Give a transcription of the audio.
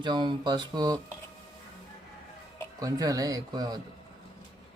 కొంచెం పసుపు, కొంచెం ఎక్కువ వద్దు.